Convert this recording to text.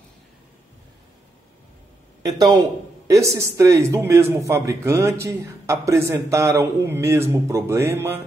Então, esses três do mesmo fabricante apresentaram o mesmo problema.